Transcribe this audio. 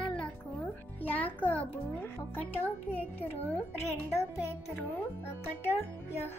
యాకోబు, 1 పేతురు, 2 పేతురు, 1.